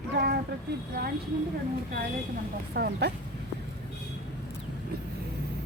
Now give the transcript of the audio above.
ప్రతి బ్రాంచ్ నుండి 2-3 కాయలు అయితే మనకు వస్తూ ఉంటాయి.